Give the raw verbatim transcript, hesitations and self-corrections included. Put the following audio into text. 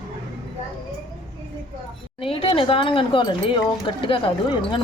నీట్గా నిదానంగా అనుకోవాలండి, ఓ గట్టిగా కాదు, ఎందుకంటే.